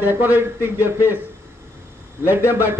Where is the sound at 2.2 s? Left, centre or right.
Right.